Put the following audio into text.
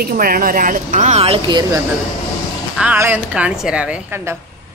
ഇരിക്കുമ്പോഴാണ് ആ ആള് കയറി വന്നത്. ആ ആളെ ഒന്ന് കാണിച്ചു തരാവേ. കണ്ടോ?